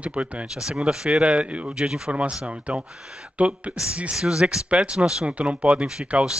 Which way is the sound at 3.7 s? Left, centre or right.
Centre.